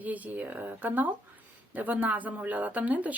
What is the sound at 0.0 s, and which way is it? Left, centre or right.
A woman's voice, right.